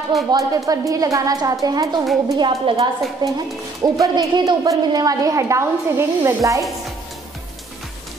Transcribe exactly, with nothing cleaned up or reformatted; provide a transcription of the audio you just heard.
Wallpaper भी लगाना चाहते हैं तो वो भी आप लगा सकते हैं। ऊपर देखें तो ऊपर मिलने वाली है down ceiling with lights.